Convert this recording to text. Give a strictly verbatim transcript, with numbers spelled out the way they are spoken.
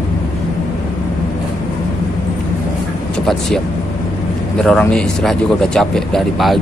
Cepat siap. Biar orang ini istirahat juga, udah capek dari pagi.